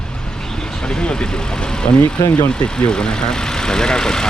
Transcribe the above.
ตอนนี้เครื่องยนต์ติดอยู่ครับผม ตอนนี้เครื่องยนต์ติดอยู่นะครับ หลังจากการกด